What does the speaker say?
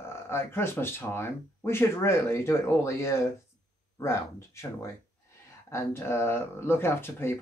At Christmas time, we should really do it all the year round, shouldn't we? And look after people.